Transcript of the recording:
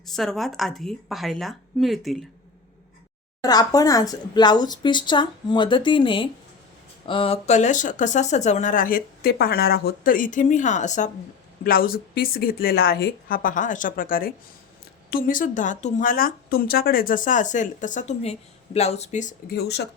सर्वात आधी पाहायला मिळतील. तर आपण आज ब्लाऊज पीसच्या मदतीने कलश कसा सजवणार आहेत ते पाहणार आहोत. तर इथे मी हा असा ब्लाऊज पीस घेतलेला आहे. हा पहा, अशा प्रकारे तुम्हीसुद्धा तुम्हाला तुमच्याकडे जसा असेल तसा तुम्ही ब्लाऊज पीस घेऊ शकता.